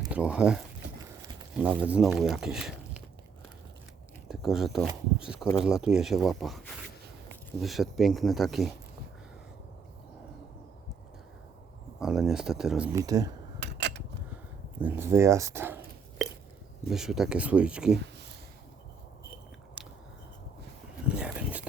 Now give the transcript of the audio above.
Trochę. Nawet znowu jakieś. Tylko że to wszystko rozlatuje się w łapach. Wyszedł piękny taki, ale niestety rozbity. Więc wyjazd. Wyszły takie słoiczki. Nie wiem, czy